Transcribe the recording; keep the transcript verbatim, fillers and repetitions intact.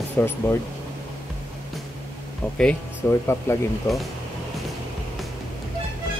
Source board. Okay, so ipa-plug in ko.